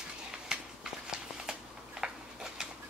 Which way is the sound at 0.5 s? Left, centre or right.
Centre.